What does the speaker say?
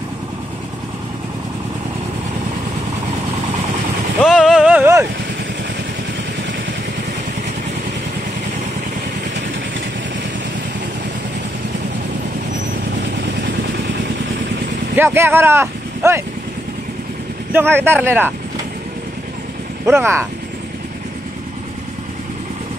Ôi, ôi, ôi, ôi. Keo, keo kau dah. Oi. Jong hai ketar le dah. Burung ah.